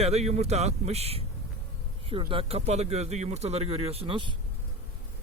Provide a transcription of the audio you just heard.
Da yumurta atmış. Şurada kapalı gözlü yumurtaları görüyorsunuz.